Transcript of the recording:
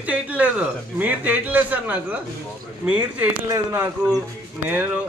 చేయట్లేదు, మీరు చేయట్లేదు సార్ నాకు, మీరు చేయట్లేదు నాకు. నేను.